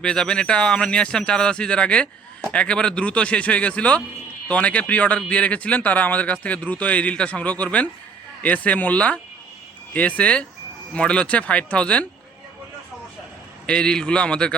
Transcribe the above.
পেয়ে যাবেন। এটা আমরা নিয়ে আসলাম 4000 সিরিজের আগে, একেবারে দ্রুত শেষ হয়ে গেছিলো। তো অনেকে প্রি অর্ডার দিয়ে রেখেছিলেন, তারা আমাদের কাছ থেকে দ্রুত এই রিলটা সংগ্রহ করবেন। SA Molla, SA model হচ্ছে 5000। এই রিলগুলো আমাদের।